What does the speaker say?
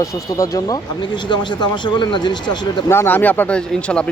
সুস্থতার জন্য। আপনি কি শুধু আমার সাথে তামাশা বলেন না জিনিসটা আসলে এটা? না না, আমি আপনারটা ইনশাল্লাহ আপনি।